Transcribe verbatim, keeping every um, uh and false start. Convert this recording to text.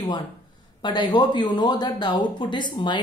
one. But I hope you know that the output is minus.